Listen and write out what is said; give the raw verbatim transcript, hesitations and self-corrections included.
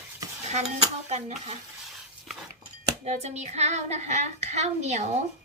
คั้นให้เข้ากันนะคะ เราจะมีข้าวนะคะ ข้าวเหนียว